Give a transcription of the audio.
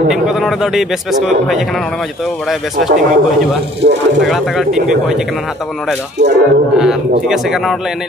Team को तो नोडे दो अडी बेस बेस को हेज कना, नोडे मा जतो बड़ाय base base team को हिजुआ, तगड़ा तगड़ा टीम के को हेज कना ना तबो नोडे दो। और ठीक है, सेकंड राउंड ले एनेज।